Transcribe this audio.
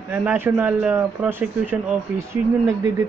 National Prosecution Office, yun yung nagde